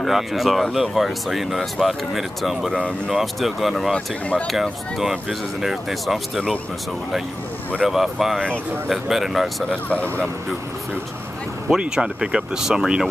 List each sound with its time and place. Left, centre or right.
0.0 s speech: centre
3.9 s speech: left
4.5 s speech: centre
7.8 s speech: centre
9.7 s speech: left
11.7 s speech: centre